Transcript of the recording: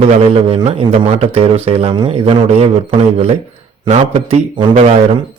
தலையில் வேணும்னா இந்த மாட்டை தேர்வு செய்யலாமுங்க. இதனுடைய விற்பனை விலை 49,000.